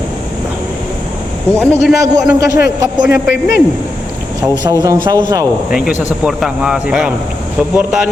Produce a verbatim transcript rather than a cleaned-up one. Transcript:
Kung ano ginagawa ng kasi kapwa niya five nine. Saw-saw, saw-saw, saw. Thank you sa suporta, mga kasipag. Ayan, suportahan.